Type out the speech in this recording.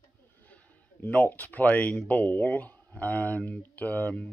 not playing ball, and